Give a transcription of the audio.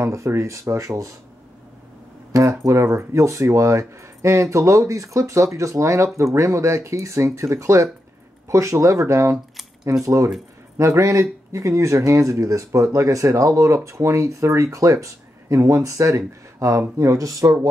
On the 38 specials. Whatever, you'll see why. And to load these clips up, you just line up the rim of that casing to the clip, push the lever down, and it's loaded. Now granted, you can use your hands to do this, but like I said, I'll load up 20, 30 clips in one setting. You know, just start